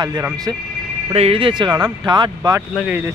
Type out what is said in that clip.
ഹൽദിറാംസ് ഇവിടെ എഴുതി വെച്ച് കാണാം, ടാറ്റ് ബാട്ട് എന്നൊക്കെ എഴുതി.